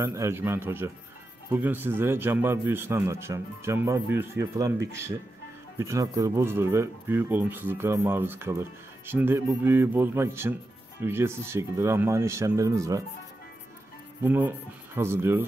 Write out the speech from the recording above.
Ben Ercüment Hoca. Bugün sizlere cambar büyüsünü anlatacağım. Cambar büyüsü yapılan bir kişi bütün hakları bozulur ve büyük olumsuzluklara maruz kalır. Şimdi bu büyüyü bozmak için ücretsiz şekilde rahmani işlemlerimiz var. Bunu hazırlıyoruz.